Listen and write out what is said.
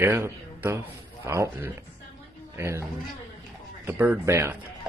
At the fountain and the bird bath.